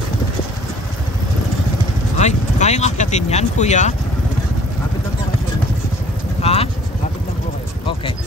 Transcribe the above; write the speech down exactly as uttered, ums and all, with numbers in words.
Ay, kayang akyatin yan, kuya? Kapit lang po kayo. Ha? Kapit lang po kayo. Okay.